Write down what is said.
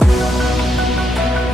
(no speech)